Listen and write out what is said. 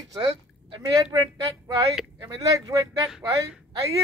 And my head went that way, and my legs went that way. Are you